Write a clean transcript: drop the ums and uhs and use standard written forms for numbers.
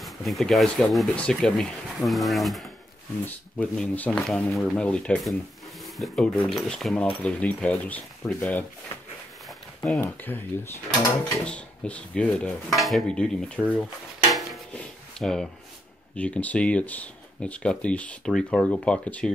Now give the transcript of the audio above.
I think the guys got a little bit sick of me running around with me in the summertime when we were metal detecting. The odor that was coming off of those kneepads was pretty bad. Okay, I like this. This is good. Heavy duty material. As you can see, it's got these three cargo pockets here.